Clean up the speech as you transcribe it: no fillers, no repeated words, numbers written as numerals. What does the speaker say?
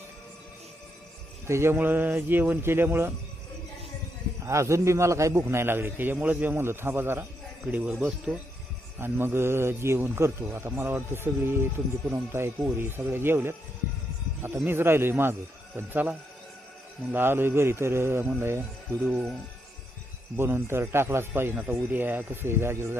त्याच्यामुळं जेवण केल्यामुळं अजून बी मला काही भूक नाही लागली. त्याच्यामुळंच मी म्हणलं थांबा जरा, कडेवर बसतो आणि मग जेवण करतो. आता मला वाटतं सगळी तुमची पूनमताई, पोरी सगळ्या जेवल्यात, आता मीच राहिलो आहे मागं. पण चला म्हणलं, आलो आहे घरी तर म्हणलं व्हिडिओ बनवून तर टाकलाच पाहिजे. आता उद्या कसं आहे, जागेला.